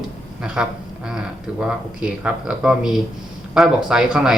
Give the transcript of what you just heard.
นะครับถือว่าโอเคครับ แล้วก็มีป้ายบอกไซส์ข้างใน